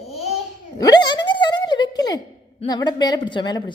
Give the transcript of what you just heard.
ഇവിടെ അനങ്ങരുത്, അനങ്ങല്ലേ, വെക്കില്ലേ. എന്നാ ഇവിടെ മേലെ പിടിച്ചോ, മേലെ പിടിച്ചോ.